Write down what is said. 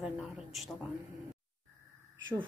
النارنج طبعا. شوف.